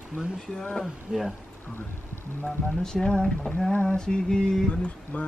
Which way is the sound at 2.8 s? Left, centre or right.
Centre.